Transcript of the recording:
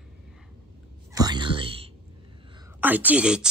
Finally, I did it!